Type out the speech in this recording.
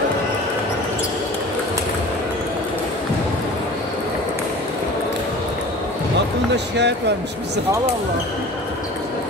Hakkında şikayet varmış bize. Allah Allah.